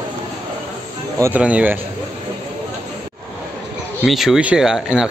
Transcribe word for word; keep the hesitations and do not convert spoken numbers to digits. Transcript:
Otro nivel. Mitsubishi en Argentina.